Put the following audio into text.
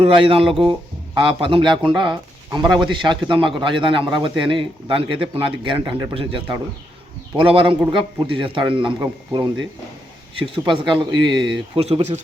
రాజధానులకు ఆ పదం లేకుండా అమరావతి శాశ్వతం, మాకు రాజధాని అమరావతి అని దానికైతే పునాది గ్యారంటీ 100% చేస్తాడు. పోలవరం కూడా పూర్తి చేస్తాడని నమ్మకం పూర ఉంది. 6 పథకాలు, ఈ 4 సూపర్ 6.